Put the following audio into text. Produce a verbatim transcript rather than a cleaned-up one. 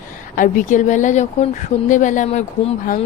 আর বিকেলবেলা যখন সন্ধেবেলা আমার ঘুম ভাঙ।